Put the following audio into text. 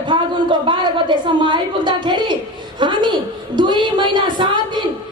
फागुनको 12 गतेसम्म आइपुग्दाखेरि हामी 2 महिना 7 दिन।